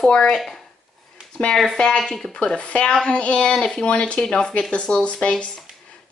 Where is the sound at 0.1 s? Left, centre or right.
Centre.